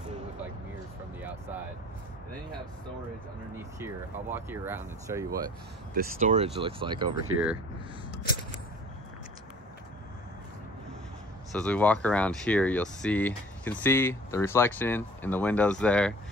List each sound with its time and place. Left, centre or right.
3.8 s speech: centre
5.9 s speech: right
11.5 s speech: centre